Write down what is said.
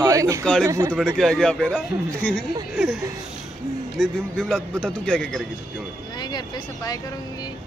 हाँ, एकदम काले भूत बन के आ गया आप, है ना? नहीं बिमला बता, तू क्या क्या करेगी छुट्टियों में? मैं घर पे सफाई करूंगी।